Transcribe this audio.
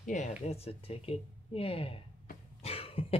Yeah, that's a ticket. Yeah.